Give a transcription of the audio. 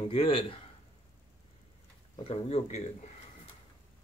Good. Looking real good.